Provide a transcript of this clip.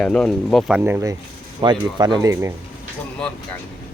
นอนบ่ฝันหยังเลย ว่าสิฝันเอาเลขเนี่ย คนนอนกลางดิน